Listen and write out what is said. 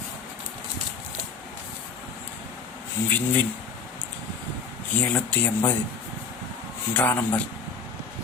Win win 780 draw number.